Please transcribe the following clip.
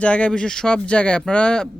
জায়গায় বিশেষ সব জায়গায় আপনারা।